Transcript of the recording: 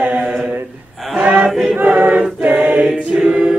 Happy birthday to